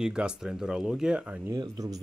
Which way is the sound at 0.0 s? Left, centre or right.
Centre.